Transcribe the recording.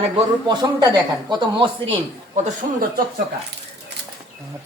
গরুর পশমটা দেখান, কত মসৃণ, কত সুন্দর চকচকা।